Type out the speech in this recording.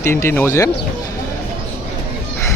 তিনটি নৌযান।